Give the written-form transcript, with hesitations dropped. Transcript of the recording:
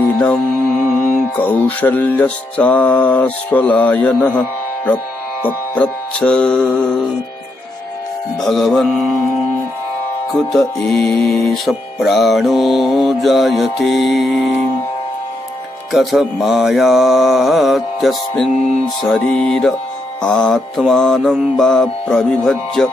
कौशल्यश्चाश्वलायनः पप्रच्छ भगवन् कुत एष प्राणो जायते, कथमायात्यस्मिन् शरीर आत्मानं वा प्रविभज्य।